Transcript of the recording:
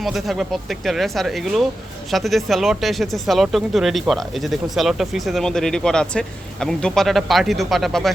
মধ্যে থাকবে প্রত্যেকটা ড্রেস। আর এগুলো সাথে যে সালোয়ারটা এসেছে, সালোয়ারটাও কিন্তু রেডি করা। এই যে দেখুন, সালোয়ারটা ফ্রি সাইজের মধ্যে রেডি করা আছে এবং দোপাটাটা পার্টি দোপাটা পাবো।